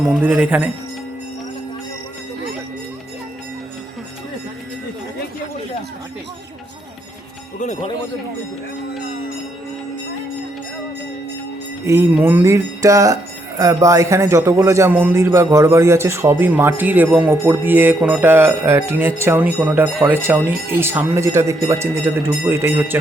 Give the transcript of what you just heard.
মন্দিরের এখানে। এই মন্দিরটা বা এখানে যতগুলো যা মন্দির বা ঘরবাড়ি আছে সবই মাটির এবং ওপর দিয়ে কোনোটা টিনের ছাউনি, কোনোটা খড়ের ছাউনি। এই সামনে যেটা দেখতে পাচ্ছেন, যেটাতে ঢুকবো, এটাই হচ্ছে।